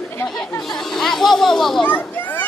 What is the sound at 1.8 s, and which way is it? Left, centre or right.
Children playing, left.